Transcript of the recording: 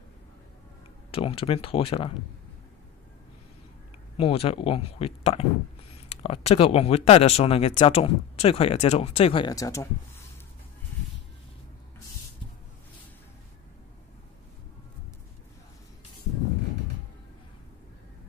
再往这边拖下来，墨再往回带，啊，这个往回带的时候呢，给加重，这块也加重，这块也加重。